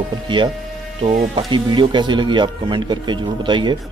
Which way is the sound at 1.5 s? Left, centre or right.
Centre.